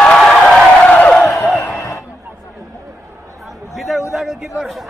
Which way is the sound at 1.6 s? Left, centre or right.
Left.